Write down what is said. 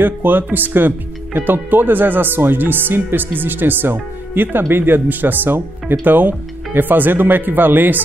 Quanto o SCAMP. Então, todas as ações de ensino, pesquisa e extensão e também de administração, então, fazendo uma equivalência.